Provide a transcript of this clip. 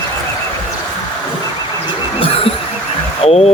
โอ้